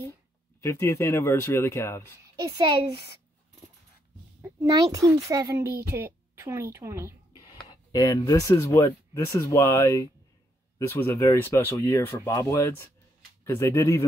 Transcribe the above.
50th anniversary of the Cavs. It says 1970 to 2020. And this is why this was a very special year for bobbleheads, because they did even